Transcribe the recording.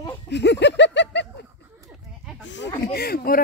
Mura.